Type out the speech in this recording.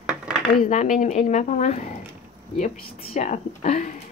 O yüzden benim elime falan yapıştı şu an.